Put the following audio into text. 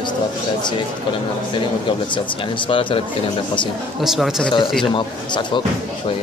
Stratified columnar epithelium وال goblet cells، يعني respiratory epithelium بين قوسين. Respiratory epithelium. Zoom up، صعد فوق شوية.